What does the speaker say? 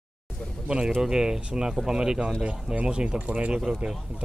Bueno, yo creo que es una Copa América donde debemos interponer, yo creo que el